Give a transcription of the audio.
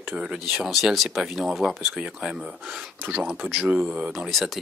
Le différentiel, c'est pas évident à voir parce qu'il y a quand même toujours un peu de jeu dans les satellites.